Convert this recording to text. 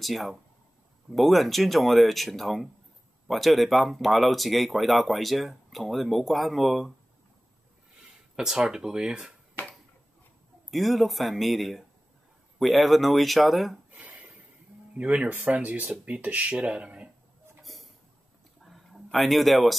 之後，冇人尊重我哋嘅傳統，或者佢哋班馬騮自己鬼打鬼啫，同我哋冇關喎。 That's hard to believe. You look familiar. We ever know each other? You and your friends used to beat the shit out of me. I knew there was